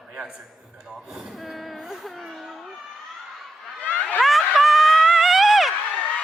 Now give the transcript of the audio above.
ไม่อยากซึ้งเดี๋ยวร้อง รักไป